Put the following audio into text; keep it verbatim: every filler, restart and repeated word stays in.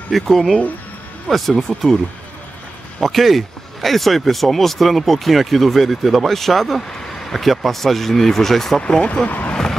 E como vai ser no futuro. Ok? É isso aí, pessoal, mostrando um pouquinho aqui do V L T da Baixada. Aqui a passagem de nível já está pronta.